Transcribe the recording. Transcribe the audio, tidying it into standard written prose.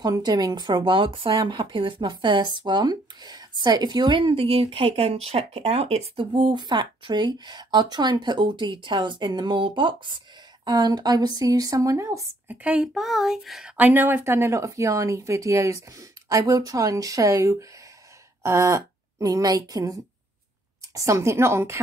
On doing for a while because I am happy with my first one. So if you're in the UK, go and check it out. It's the Woolfactory. I'll try and put all details in the more box, and I will see you somewhere else. Okay, bye. I know I've done a lot of yarny videos. I will try and show me making something, not on camera.